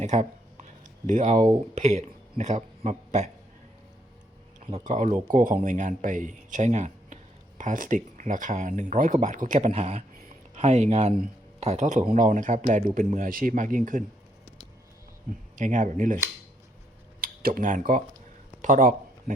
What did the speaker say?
นะครับ หรือเอาเพจนะครับมาแปะ แล้วก็เอาโลโก้ของหน่วยงานไปใช้งาน พลาสติกราคา 100 กว่าบาทก็แก้ปัญหา ให้งานถ่ายทอดสดของเรานะครับ แลดูเป็นมืออาชีพมากยิ่งขึ้น ง่ายๆแบบนี้เลย จบงานก็ถอดออกนะ